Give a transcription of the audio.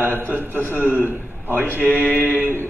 这是一些。